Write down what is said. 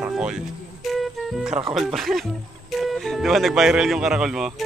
Karakol. Karakol ba? Di ba nag-viral yung karakol mo?